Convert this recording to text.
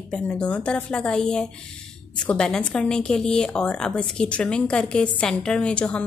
पे हमने दोनों तरफ लगाई है इसको बैलेंस करने के लिए। और अब इसकी ट्रिमिंग करके सेंटर में जो हम